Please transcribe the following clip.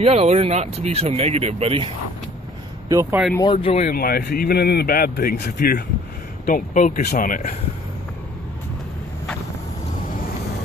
You gotta learn not to be so negative, buddy. You'll find more joy in life, even in the bad things, if you don't focus on it.